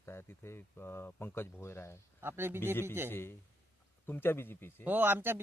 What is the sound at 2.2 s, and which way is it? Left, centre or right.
Speech, right.